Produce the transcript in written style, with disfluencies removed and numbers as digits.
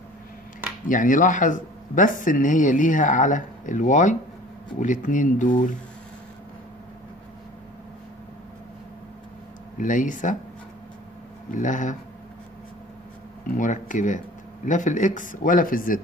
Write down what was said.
يعني لاحظ بس ان هي ليها على ال Y، والاتنين دول ليس لها مركبات لا في ال X ولا في ال Z.